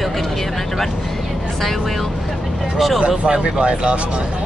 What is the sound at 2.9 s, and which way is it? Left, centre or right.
Speech, centre.